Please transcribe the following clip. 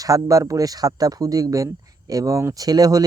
7বার পড়ে 7টা ফু দেখবেন এবং ছেলে হলে।